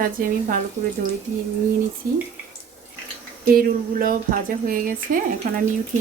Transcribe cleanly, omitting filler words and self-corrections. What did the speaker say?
আজ আমি ভালো করে ধরে দিয়ে নিয়ে নিচ্ছি। এই রোলগুলোও ভাজা হয়ে গেছে, এখন আমি উঠিয়ে।